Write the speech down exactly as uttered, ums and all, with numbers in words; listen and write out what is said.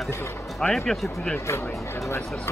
A me piace più del torrente, devo essere.